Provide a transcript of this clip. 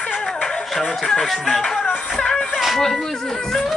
Shout out to Coach Mike. What? Who is this?